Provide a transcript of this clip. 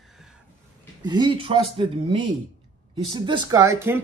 He trusted me. He said, this guy came